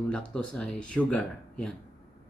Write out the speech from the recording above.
Lactose ay sugar. Yan.